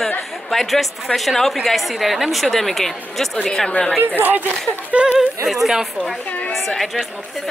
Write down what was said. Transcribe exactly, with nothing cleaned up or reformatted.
But I dress professional. I hope you guys see that. Let me show them again. Just hold the camera like this. It's come for. So I dress more professional.